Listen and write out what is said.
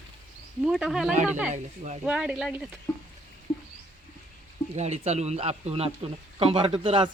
मोठं व्हायला लागलं काय? वाडीला लागलं, वाडी. वाडी लागल्यात. गाडी चालवून आपटून आपटून कंबारट तर.